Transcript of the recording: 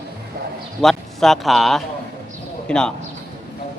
วัดสาขา พี่น้อง